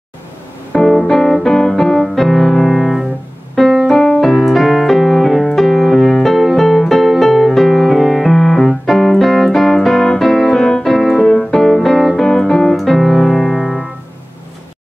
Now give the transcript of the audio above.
(no speech)